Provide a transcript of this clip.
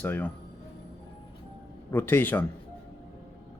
있어요. 로테이션.